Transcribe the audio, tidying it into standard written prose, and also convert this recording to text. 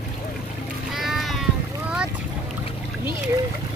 What? Come here.